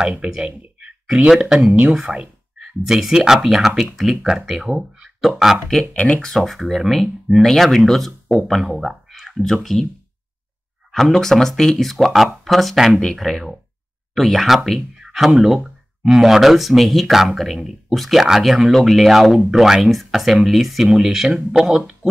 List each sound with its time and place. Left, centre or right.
0.7 s a sound: centre
1.4 s speech: centre
5.9 s speech: left
6.2 s speech: centre
10.9 s speech: centre